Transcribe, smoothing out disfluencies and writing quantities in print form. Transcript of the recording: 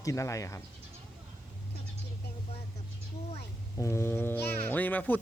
กินอะไรอะครับ ชอบกินแตงกวากับกล้วย โอ้ยมาพูด